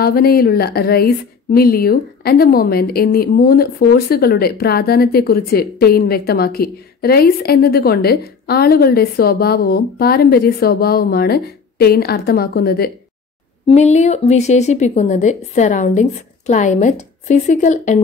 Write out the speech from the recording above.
ഭാവനയിലുള്ള race, milieu and the moment എന്നീ മൂന്ന് ഫോഴ്സുകളുടെ പ്രാധാന്യത്തെക്കുറിച്ച് ടെയ്ൻ വ്യക്തമാക്കി. റേസ് എന്നതുകൊണ്ട് ആളുകളുടെ സ്വഭാവവും പാരമ്പര്യ സ്വഭാവവുമാണ് ടെയ്ൻ അർത്ഥമാക്കുന്നത്. മില്യു വിശേഷിപ്പിക്കുന്നത് surroundings, climate, physical.